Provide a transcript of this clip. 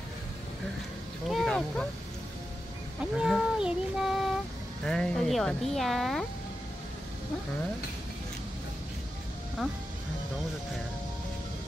저기 나무가. 안녕, 예린아. 여기 아이고, 예쁘네. 어디야? 어? 어? 너무 좋다, 야.